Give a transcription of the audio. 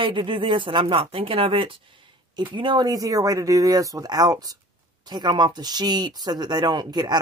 To do this, and I'm not thinking of it. If you know an easier way to do this without taking them off the sheet so that they don't get out